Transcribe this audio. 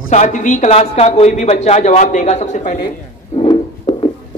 सातवीं क्लास का कोई भी बच्चा जवाब देगा सबसे पहले।